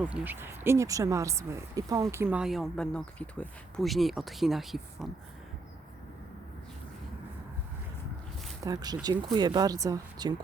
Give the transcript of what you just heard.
Również i nie przemarzły, i pąki mają, będą kwitły później od China Chiffon. Także dziękuję bardzo. Dziękuję.